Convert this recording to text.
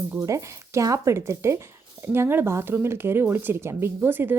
കൂടെ ക്യാപ്പ് എടുത്തിട്ട് ഞങ്ങൾ ബാത്റൂമിൽ കയറി ഒളിച്ചിരിക്കാം. ബിഗ് ബോസ് ഇത്.